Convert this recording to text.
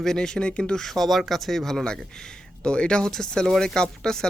কম্বিনেশনে কিন্তু সবার কাছেই ভালো লাগে। তো এটা হচ্ছে সালোয়ারের কাপড়টা।